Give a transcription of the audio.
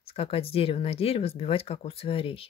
скакать с дерева на дерево, сбивать кокосовые орехи.